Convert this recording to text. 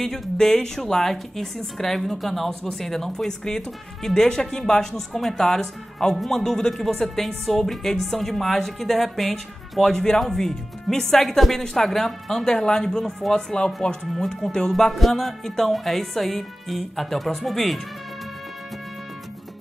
Deixa o like e se inscreve no canal se você ainda não for inscrito e deixa aqui embaixo nos comentários alguma dúvida que você tem sobre edição de imagem que de repente pode virar um vídeo. Me segue também no Instagram, _BrunoFotos, lá eu posto muito conteúdo bacana. Então é isso aí e até o próximo vídeo.